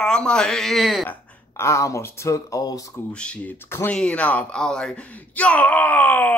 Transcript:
My hand. I almost took old school shit clean off. I was like, yo!